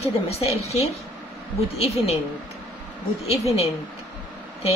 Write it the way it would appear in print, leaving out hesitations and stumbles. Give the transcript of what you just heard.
كده مساء الخير، good evening، good evening.